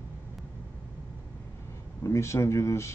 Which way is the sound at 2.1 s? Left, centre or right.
Left.